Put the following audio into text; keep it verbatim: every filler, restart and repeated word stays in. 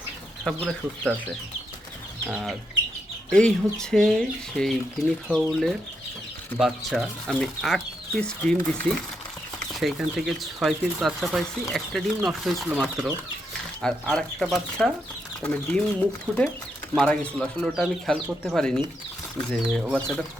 সবগুলো সুস্থ আছে। আর এই হচ্ছে সেই গিনি ফাউলের বাচ্চা। আমি আট পিস ডিম দিছি, সেইখান থেকে ছয় পিস বাচ্চা পাইছি। একটা ডিম নষ্ট হয়েছিল মাত্র, আর আর একটা বাচ্চা আমি ডিম মুখ ফুটে মারা গেছিলো। আসলে ওটা আমি খেয়াল করতে পারিনি যে ও বাচ্চাটা।